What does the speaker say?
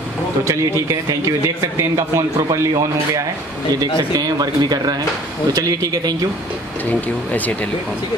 तो चलिए ठीक है, thank you. देख सकते हैं इनका phone properly on हो गया है, ये देख सकते हैं वर्क भी कर रहा है। तो चलिए ठीक है, thank you. Thank you Asia Telecom.